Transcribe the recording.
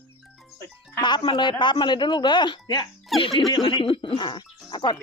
ปั๊บมาเลยปั๊บมาเลยด้วยลูกเด้อ เนี่ยพี่มานี่ อ่ะกอด